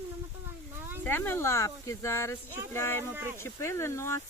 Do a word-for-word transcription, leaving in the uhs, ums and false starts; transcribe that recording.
Це ми лапки зараз чіпляємо, причепили нос.